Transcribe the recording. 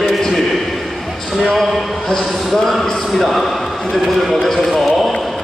이벤트 참여하실 수가 있습니다. 휴대폰을 꺼내셔서.